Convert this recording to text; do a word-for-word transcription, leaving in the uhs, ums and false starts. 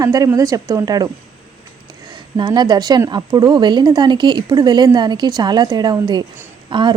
అందరి ముందు చెప్తూ ఉంటాడు. నాన్న దర్శన్, అప్పుడు వెళ్ళిన దానికి ఇప్పుడు వెళ్ళిన దానికి చాలా తేడా ఉంది. ఆ.